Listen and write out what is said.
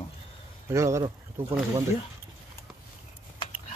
Yo lo agarro, tú pones el guante.